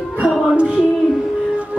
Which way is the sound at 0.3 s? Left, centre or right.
Centre.